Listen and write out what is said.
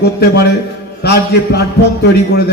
করতে পারে তার যে প্ল্যাটফর্ম তৈরি করে।